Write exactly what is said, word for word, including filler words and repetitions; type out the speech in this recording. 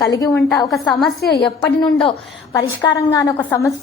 కలిగి ఉంటా. ఒక సమస్య ఎప్పటి నుండో పరిష్కారంగానే ఒక సమస్య.